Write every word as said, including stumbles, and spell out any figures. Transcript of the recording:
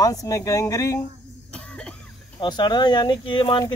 मांस में गैंग्रीन और सड़ना, यानी कि ये मान के।